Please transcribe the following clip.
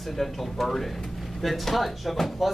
Accidental burden, the touch of a